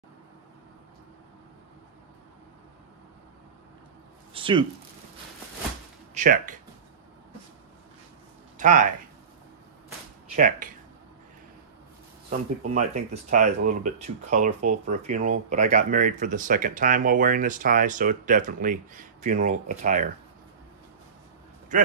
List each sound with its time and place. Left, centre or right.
4.3 s speech: centre
6.1 s speech: right
8.5 s speech: right
10.3 s speech: right
12.3 s speech: right